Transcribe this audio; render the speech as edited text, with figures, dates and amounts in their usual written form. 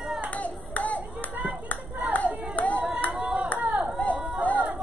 Get your back, get the glove. Get your back, get the glove.